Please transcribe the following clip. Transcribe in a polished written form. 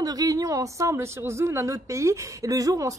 De réunion ensemble sur Zoom d'un autre pays. Et le jour où on se